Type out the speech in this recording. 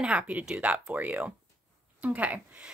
Happy to do that for you. Okay.